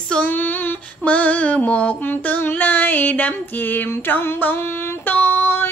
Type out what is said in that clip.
Xuân mơ một tương lai đắm chìm trong bóng tối.